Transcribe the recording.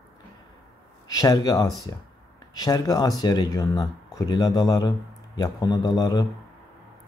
Şərqi Asiya. Şərqi Asiya regionuna Kuril adaları, Yapon adaları,